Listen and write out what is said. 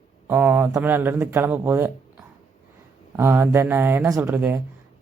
தமிழ்நாட்டிலேருந்து கிளம்ப போகுது. தென் என்ன சொல்கிறது?